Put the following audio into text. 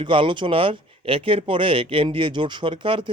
আলোচনার একের পর এক এনডিএ জোট সরকার।